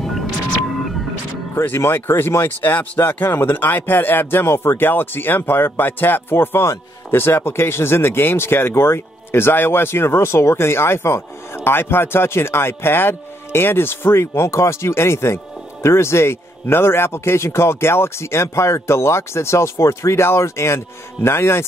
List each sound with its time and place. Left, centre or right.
1.5 s speech: left